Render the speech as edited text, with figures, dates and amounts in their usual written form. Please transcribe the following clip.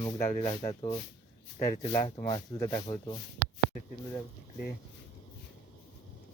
मूग लावलेला होता तो. तर चला, तुम्हाला सुद्धा दाखवतो. तर चला जाऊ तिकडे.